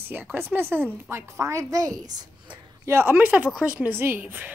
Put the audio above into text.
Yeah, Christmas is in like 5 days. Yeah, I'm excited for Christmas Eve.